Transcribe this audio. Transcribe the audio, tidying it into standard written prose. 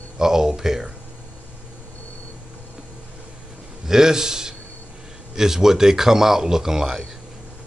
A old pair. This is what they come out looking like.